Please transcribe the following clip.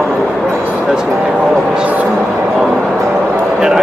Rights. That's going to take all of us. And I